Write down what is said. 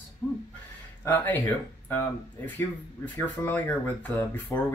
Anywho, if you're familiar with before.